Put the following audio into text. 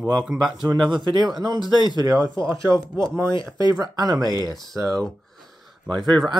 Welcome back to another video, and on today's video I thought I'd show off what my favourite anime is. So, my favourite